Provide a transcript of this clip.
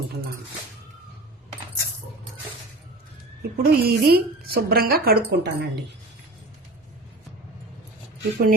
ఇప్పుడు ఇది శుభ్రంగా కడుక్కుంటానండి. ఇప్పుడు.